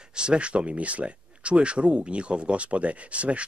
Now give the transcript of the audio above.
Sve što mi misle. Čuješ rug njihov, Gospode, sve.